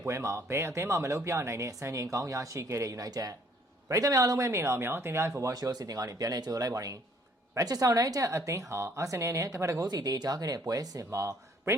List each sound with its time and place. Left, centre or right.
0.1 s speech: right
9.8 s speech: right
11.2 s speech: right